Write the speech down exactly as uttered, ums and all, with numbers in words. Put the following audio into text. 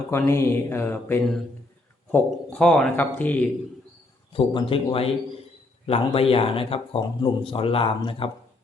แล้วก็นี่เอ่อเป็น หกข้อนะครับที่ ถูกบันทึกไว้ หลังใบหย่านะครับของหนุ่มศรรามนะครับ